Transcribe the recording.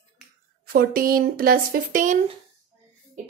14 plus 15, it